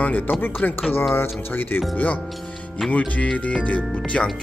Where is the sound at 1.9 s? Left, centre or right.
Left.